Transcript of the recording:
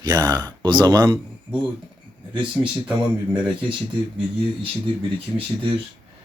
Ya o zaman Bu resim işi tamam bir meleke işidir, bilgi işidir, birikim işidir.